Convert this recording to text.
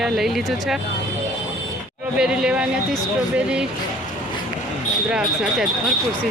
લઈ લીધું છે. સ્ટ્રોબેરી લેવાની હતી, સ્ટ્રોબેરી, દ્રાક્ષ અત્યારે ભરપૂર.